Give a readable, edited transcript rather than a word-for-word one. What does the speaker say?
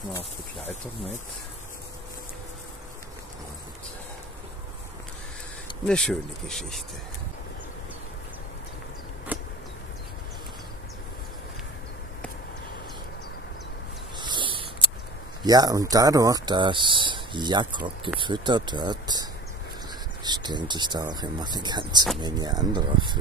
Auch Begleitung mit. Und eine schöne Geschichte. Ja, und dadurch, dass Jakob gefüttert wird, stellen sich da auch immer eine ganze Menge anderer.